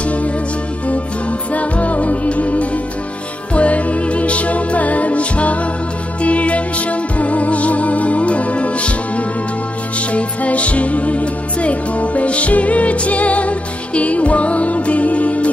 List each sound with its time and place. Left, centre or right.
1.5 s music: left